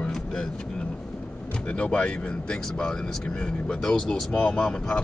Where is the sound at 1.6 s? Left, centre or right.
Left.